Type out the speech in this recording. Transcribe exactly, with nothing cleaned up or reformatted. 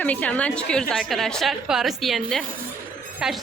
Mekandan çıkıyoruz arkadaşlar. Paris diyenle. Karşı.